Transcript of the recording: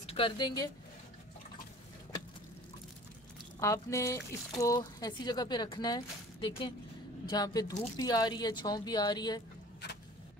कर देंगे। आपने इसको ऐसी जगह पे रखना है, देखें जहाँ पे धूप भी आ रही है, छाँव भी आ रही है।